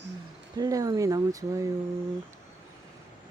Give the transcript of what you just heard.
플레움이 너무 좋아요.